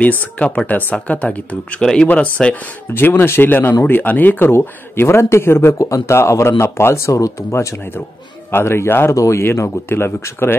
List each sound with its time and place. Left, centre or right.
0.0 s speech: left
2.9 s speech: left
5.8 s speech: left
9.1 s speech: left